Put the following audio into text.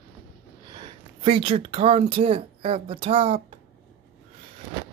Featured content at the top.